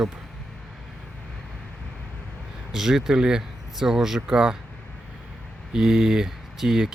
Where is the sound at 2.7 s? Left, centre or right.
Centre.